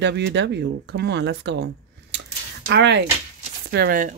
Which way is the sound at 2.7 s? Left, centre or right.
Right.